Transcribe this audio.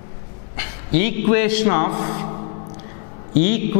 Equation of